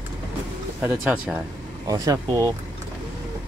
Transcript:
它就翘起来，往下拨。